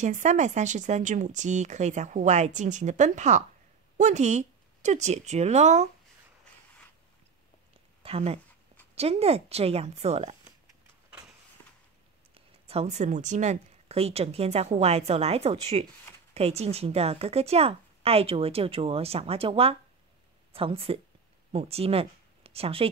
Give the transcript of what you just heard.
333只母鸡可以在户外尽情的奔跑，问题就解决喽。他们真的这样做了。从此，母鸡们可以整天在户外走来走去，可以尽情的咯咯叫，爱啄就啄，想挖就挖。从此，母鸡们想睡。